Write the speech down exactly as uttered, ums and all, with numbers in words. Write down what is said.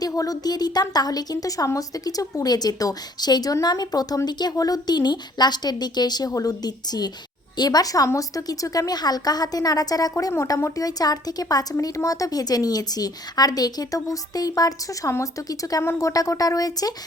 হলুদ দিয়ে দিতাম তাহলে কিন্তু সমস্ত কিছু পুড়ে যেত, সেই জন্য আমি প্রথম দিকে হলুদ দিইনি, লাস্টের দিকে এসে হলুদ দিচ্ছি। এবার সমস্ত কিছুকে আমি হালকা হাতে নাড়াচাড়া করে মোটামুটি ওই চার থেকে পাঁচ মিনিট মতো ভেজে নিয়েছি। আর দেখে তো বুঝতেই পারছো সমস্ত কিছু কেমন গোটা গোটা রয়েছে।